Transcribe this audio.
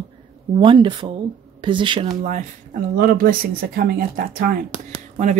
wonderful position in life, and a lot of blessings are coming at that time. One of